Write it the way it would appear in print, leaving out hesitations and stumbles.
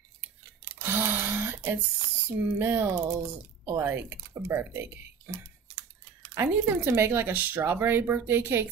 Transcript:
It smells like a birthday cake. I need them to make like a strawberry birthday cake.